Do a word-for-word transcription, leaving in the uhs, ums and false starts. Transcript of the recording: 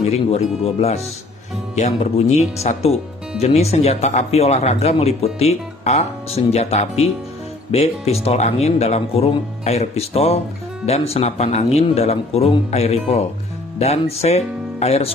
Miring dua ribu dua belas yang berbunyi satu. Jenis senjata api olahraga meliputi A. Senjata api, B. Pistol angin dalam kurung air pistol dan senapan angin dalam kurung air rifle, dan C. Air.